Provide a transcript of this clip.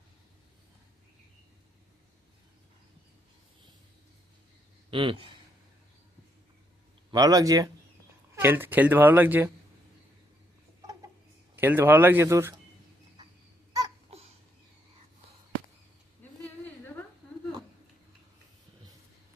হুম, ভালো লাগছে খেলতে, খেলতে ভালো লাগছে, খেলতে ভালো লাগছে তোর।